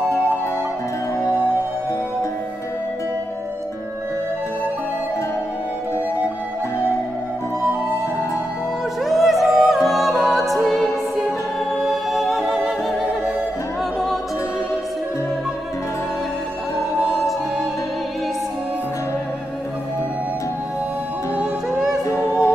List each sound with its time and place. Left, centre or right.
9.0 s music: centre
22.0 s music: left